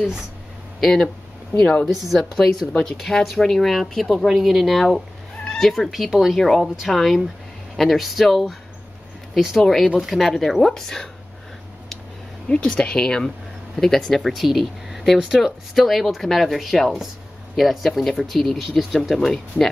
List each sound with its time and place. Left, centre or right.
0.7 s speech: centre
2.1 s speech: centre
3.0 s speech: centre
9.6 s speech: centre
12.4 s speech: centre